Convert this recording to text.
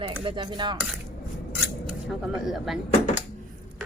แตกเลยจ้ะพี่น้อง เฮาก็มาเอือบบัดนี้